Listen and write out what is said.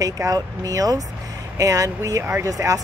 Takeout meals, and we are just asking.